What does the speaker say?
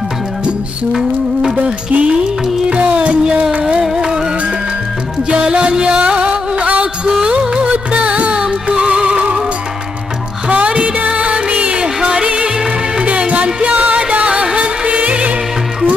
Jauh sudah kiranya jalan yang aku tempuh, hari demi hari dengan tiada henti. Ku